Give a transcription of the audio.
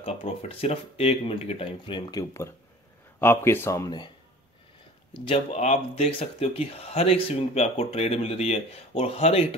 का प्रॉफिट सिर्फ 1 मिनट के टाइम फ्रेम के ऊपर आपके सामने। जब आप देख सकते हो कि हर एक स्विंग पे आपको ट्रेड मिल रही है और हर एक।